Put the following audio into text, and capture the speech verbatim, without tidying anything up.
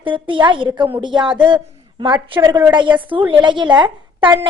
திருப்தியா இருக்க முடியாது. மற்றவர்களுடைய சூழ்நிலையில தன்னை